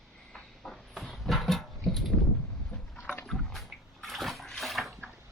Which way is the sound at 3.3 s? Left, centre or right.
Centre.